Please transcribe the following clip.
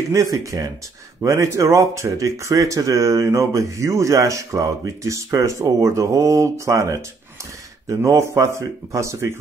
Significant. When it erupted, it created a huge ash cloud which dispersed over the whole planet. The North Pacific.